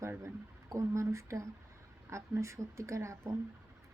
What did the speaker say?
পারবেন কোন মানুষটা আপনার সত্যিকার আপন।